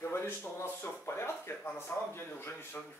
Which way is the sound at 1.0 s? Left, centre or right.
Left.